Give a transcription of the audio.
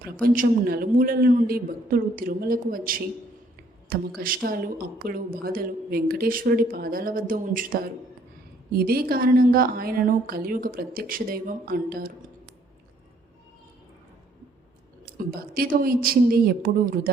ప్రపంచం నలుమూలల నుండి భక్తులు తిరుమలకు వచ్చి తమ కష్టాలు, అప్పులు, బాధలు వెంకటేశ్వరుడి పాదాల వద్ద ఉంచుతారు. ఇదే కారణంగా ఆయనను కలియుగ ప్రత్యక్ష దైవం అంటారు. భక్తితో ఇచ్చింది ఎప్పుడూ వృధా.